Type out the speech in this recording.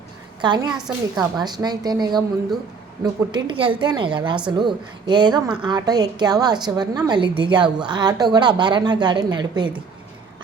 కానీ అసలు నీకు అబార్షన్ అయితేనేగా ముందు, నువ్వు పుట్టింటికి వెళ్తేనే కదా అసలు. ఏదో మా ఆటో ఎక్కావు, ఆ చివరన మళ్ళీ దిగావు. ఆ ఆటో కూడా ఆ బరానా గాడే నడిపేది.